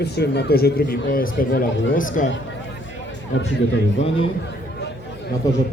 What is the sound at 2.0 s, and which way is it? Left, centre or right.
Speech, left.